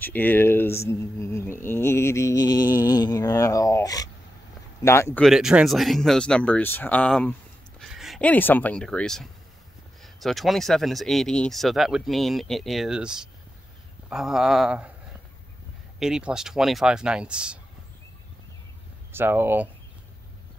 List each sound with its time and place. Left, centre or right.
0.0 s speech: centre
2.8 s a sound: centre
4.8 s speech: centre
16.0 s speech: centre
19.1 s speech: centre